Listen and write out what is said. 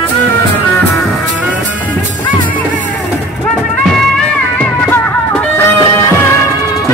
(no speech)